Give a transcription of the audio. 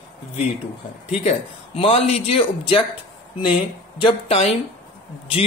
v2 है, ठीक है। मान लीजिए ऑब्जेक्ट ने जब टाइम